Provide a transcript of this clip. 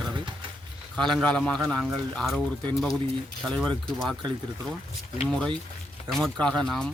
காலங்காலமாக நாங்கள் ஆரவூர் தென்பகுதி தலைவருக்கு வாக்களித்திருக்கிறோம். இம்முறை எமக்காக நாம்